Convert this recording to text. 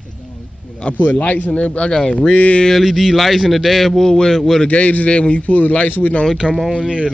I put lights in there. I got red LED lights in the dashboard where the gauge is at. When you pull the light switch on, it come on there.